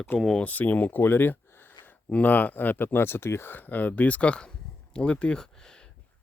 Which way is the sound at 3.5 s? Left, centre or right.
Left.